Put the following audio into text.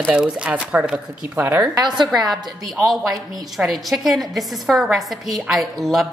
Those as part of a cookie platter. I also grabbed the all white meat shredded chicken. This is for a recipe. I love